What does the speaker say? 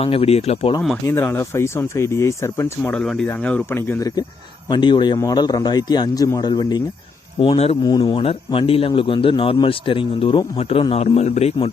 வாங்க வீடியோக்குள்ள போகலாம். மஹேந்திராவில் 575 DI Sarpanch model வண்டி தாங்க விற்பனைக்கு வந்திருக்கு. வண்டியுடைய மாடல் 2005 மாடல் வண்டிங்க. Owner 3 owner. வண்டியில் உங்களுக்கு வந்து நார்மல் ஸ்டெரிங் வந்து வரும் மற்றும் நார்மல் பிரேக் மற்றும்.